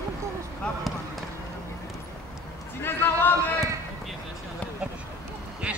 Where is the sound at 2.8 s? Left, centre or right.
Left.